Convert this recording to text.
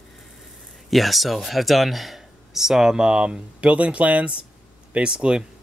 Yeah, so I've done some building plans, basically.